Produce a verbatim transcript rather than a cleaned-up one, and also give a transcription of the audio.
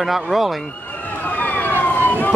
Not rolling.